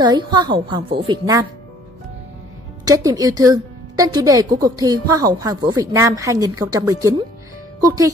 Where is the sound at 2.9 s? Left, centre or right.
Centre.